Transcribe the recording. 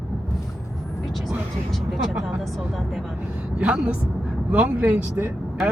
300 metre içinde çatalda soldan devam edin. Yalnız long range'de.